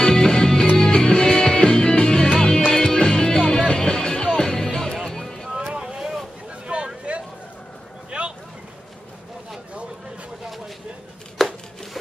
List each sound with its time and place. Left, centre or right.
0.0 s music: centre
5.1 s a sound: centre
5.8 s boat: centre
6.7 s vehicle: right
7.1 s a sound: right
8.1 s vehicle: right
11.3 s chopping: centre